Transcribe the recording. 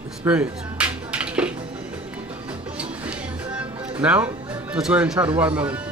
Experience. Now, let's go ahead and try the watermelon.